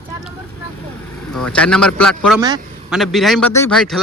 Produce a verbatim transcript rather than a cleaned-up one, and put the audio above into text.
ও, চার নম্বর প্ল্যাটফর্মে, মানে বিরহাইম বাদেই ভাই ঠেলা।